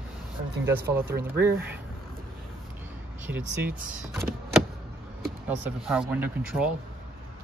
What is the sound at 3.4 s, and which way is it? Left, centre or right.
Speech, right.